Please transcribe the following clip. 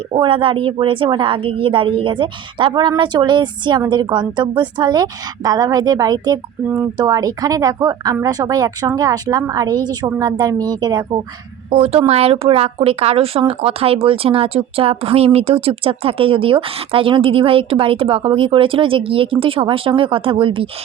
ওরা দাঁড়িয়ে পড়েছে, মানে আগে গিয়ে দাঁড়িয়ে গেছে। তারপর আমরা চলে এসেছি আমাদের গন্তব্যস্থলে, দাদাভাইদের বাড়িতে। তো আর এখানে দেখো আমরা সবাই একসঙ্গে আসলাম। আর এই যে সোমনাথদার মেয়েকে দেখো, ও তো মায়ের উপর রাগ করে কারোর সঙ্গে কথাই বলছে না, চুপচাপ। ও এমনিতেও চুপচাপ থাকে যদিও, তাই জন্য দিদিভাই একটু বাড়িতে বকাবকি করেছিল যে গিয়ে কিন্তু সবার সঙ্গে কথা বলবি।